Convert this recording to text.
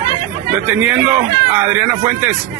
Deteniendo a Adriana Fuentes.